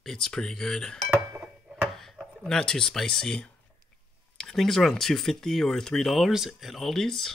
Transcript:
It's pretty good. Not too spicy. I think it's around $2.50 or $3 at Aldi's.